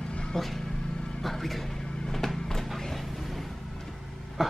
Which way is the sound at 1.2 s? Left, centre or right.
Centre.